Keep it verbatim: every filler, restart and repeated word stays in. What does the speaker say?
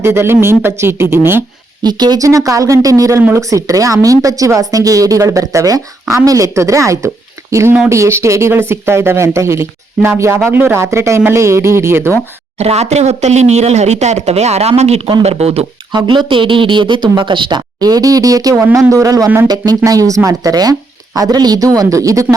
ಮಧ್ಯದಲ್ಲಿ ಮೀನ್ ಪಚ್ಚಿ ಇಟ್ಟಿದ್ದೀನಿ. ಈ ಕೇಜಿನ ಕಾಲ್ ಗಂಟೆ ನೀರಲ್ಲಿ ಮುಳುಗ್ಸಿಟ್ರೆ ಆ ಮೀನ್ ಪಚ್ಚಿ ವಾಸನೆಗೆ ಏಡಿಗಳು ಬರ್ತವೆ. ಆಮೇಲೆ ಎತ್ತಿದ್ರೆ ಆಯ್ತು. ಇಲ್ಲಿ ನೋಡಿ ಎಷ್ಟು ಏಡಿಗಳು ಸಿಗ್ತಾ ಇದಾವೆ ಅಂತ ಹೇಳಿ. ನಾವ್ ಯಾವಾಗ್ಲೂ ರಾತ್ರಿ ಟೈಮಲ್ಲೇ ಏಡಿ ಹಿಡಿಯೋದು. ರಾತ್ರಿ ಹೊತ್ತಲ್ಲಿ ನೀರಲ್ಲಿ ಹರಿತಾ ಇರ್ತವೆ, ಆರಾಮಾಗಿ ಹಿಡ್ಕೊಂಡ್ ಬರ್ಬೋದು. ಹಗ್ಲೊತ್ತು ಏಡಿ ಹಿಡಿಯೋದೇ ತುಂಬಾ ಕಷ್ಟ. ಏಡಿ ಹಿಡಿಯಕ್ಕೆ ಒಂದೊಂದ್ ಊರಲ್ಲಿ ಒಂದೊಂದ್ ಟೆಕ್ನಿಕ್ ನ ಯೂಸ್ ಮಾಡ್ತಾರೆ. ಅದ್ರಲ್ಲಿ ಇದು ಒಂದು. ಇದಕ್.